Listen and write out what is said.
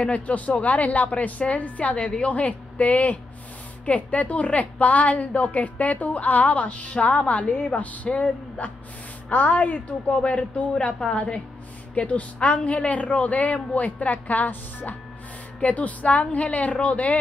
En nuestros hogares la presencia de Dios esté. Que esté tu respaldo, que esté tu Abba, Shama, Liba, Shenda. Ay, tu cobertura, Padre. Que tus ángeles rodeen vuestra casa. Que tus ángeles rodeen.